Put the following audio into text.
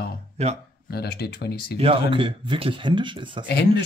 Ja. Ne, da steht 20 CV drin. Ja, okay. Wirklich händisch? Ist das händisch?